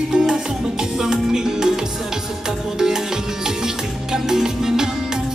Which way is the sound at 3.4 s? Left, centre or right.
Centre.